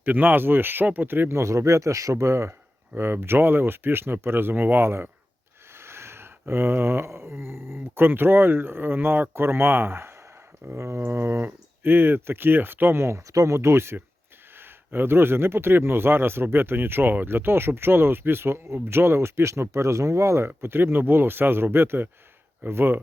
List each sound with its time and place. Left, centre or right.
0.0 s speech: right
1.4 s speech: right
2.9 s speech: right
5.7 s snort: right
6.5 s speech: right
10.8 s a sound: right
11.0 s speech: right
20.6 s speech: right